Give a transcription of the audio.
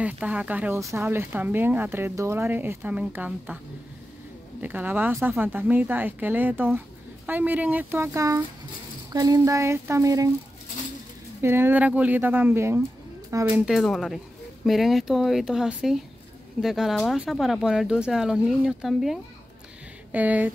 Estas acá reusables también a $3. Esta me encanta. De calabaza, fantasmita, esqueleto. Ay, miren esto acá. Qué linda esta, miren. Miren el Draculita también a $20. Miren estos huevitos así de calabaza para poner dulces a los niños también.